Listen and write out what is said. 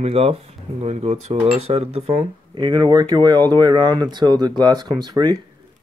Coming off, I'm going to go to the other side of the phone. You're going to work your way all the way around until the glass comes free.